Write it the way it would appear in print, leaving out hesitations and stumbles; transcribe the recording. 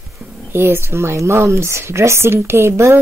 Here's my mom's dressing table.